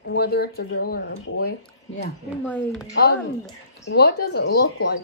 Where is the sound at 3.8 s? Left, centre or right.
Left.